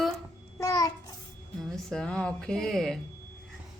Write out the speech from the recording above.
Nurse. Okay.